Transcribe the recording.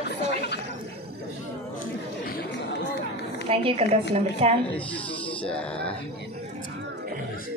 Thank you, contestant number 10.